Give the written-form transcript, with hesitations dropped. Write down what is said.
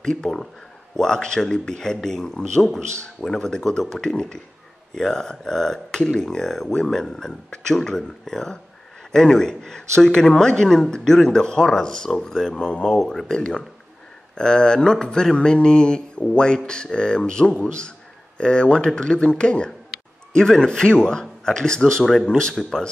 People were actually beheading Mzungus whenever they got the opportunity. Yeah, killing women and children. Yeah. Anyway, so you can imagine during the horrors of the Mau Mau rebellion, not very many white Mzungus wanted to live in Kenya. Even fewer, at least those who read newspapers,